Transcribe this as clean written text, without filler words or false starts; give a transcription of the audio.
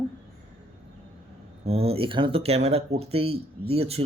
এখানে তো ক্যামেরা করতেই দিয়েছিল।